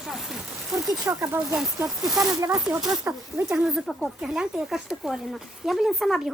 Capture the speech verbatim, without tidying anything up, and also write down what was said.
Куртічок обалденський. От спеціально для вас його просто витягну з упаковки. Гляньте, яка штуковина. Я, блін, сама б його.